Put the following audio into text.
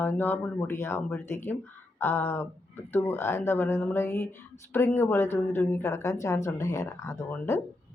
Normal മുടിയാകുമ്പോഴത്തേക്കും എന്താ പറയുക, നമ്മൾ ഈ സ്പ്രിങ് പോലെ തൂങ്ങി തൂങ്ങി കിടക്കാൻ ചാൻസ് ഉണ്ട് ഹെയർ. അതുകൊണ്ട്.